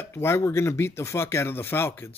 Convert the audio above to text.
Why we're going to beat the fuck out of the Falcons.